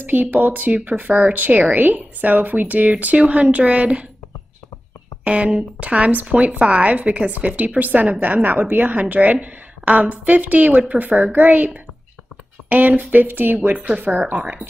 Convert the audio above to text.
People to prefer cherry. So if we do 200 and times 0.5, because 50% of them, that would be 100. 50 would prefer grape, and 50 would prefer orange.